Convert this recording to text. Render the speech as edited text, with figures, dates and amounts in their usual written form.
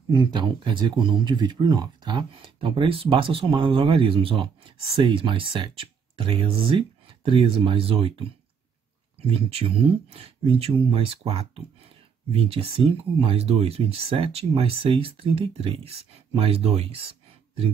Então, quer dizer que o número divide por 9, tá? Então, para isso, basta somar os algarismos, ó. 6 mais 7, 13. 13 mais 8, 21. 21 mais 4, 25. Mais 2, 27. Mais 6, 33. Mais 2,